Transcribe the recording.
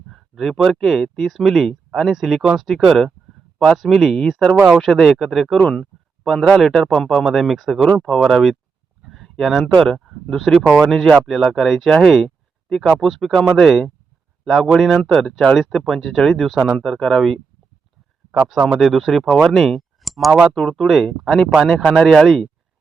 Dripper के 30 milli आणि silicon sticker 5 milli ही सर्व औषधे एकत्र करून 15 लिटर पंपामध्ये मिक्स करून फवारावीत. यानंतर दुसरी फवारणी जी आपल्याला करायची आहे ती कापूस पिकामध्ये लागवडीनंतर 40 ते 45 दिवसानंतर करावी. कापसामध्ये दुसरी फवारणी मावा, तुडतुडे आणि पाने खाणारी अळी.